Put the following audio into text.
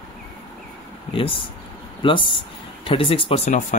Yes, plus 36% of 5.